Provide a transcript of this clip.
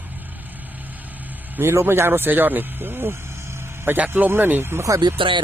มีลมไหมยางรถเสี่ยยอดนี่ โอ้ ประหยัดลมนะนี่ ไม่ค่อยบีบแตร